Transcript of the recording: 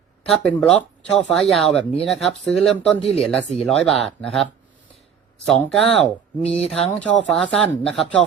ถ้าเป็นบล็อกช่อฟ้ายาวแบบนี้นะครับ ซื้อเริ่มต้นที่เหรียญละ 400 บาทนะครับ29มีทั้งช่อฟ้าสั้นนะครับ ช่อ